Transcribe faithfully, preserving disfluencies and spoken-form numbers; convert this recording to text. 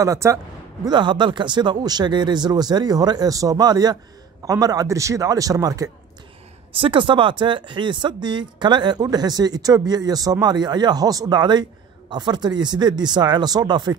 Dhalata gudaha dalka, sida uu sheegay ra-iisul wasaarihii hore ee Soomaaliya Cumar Cabdirashiid Cali Sharmaarke. Si kastaba hatee, xiisadii kale ee u dhexaysay Etoobiya iyo Soomaaliya ayaa hoos u dhacday afartan iyo siddeeddii saac ee lasoo dhaafay.